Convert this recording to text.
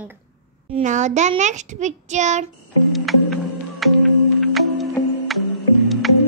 Now the next picture.